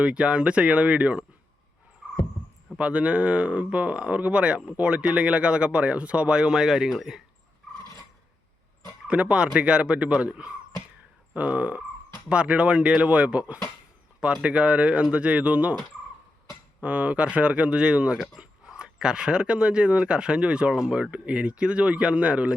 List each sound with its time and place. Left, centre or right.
0.0 s speech: right
2.7 s speech: right
9.0 s speech: right
16.8 s speech: right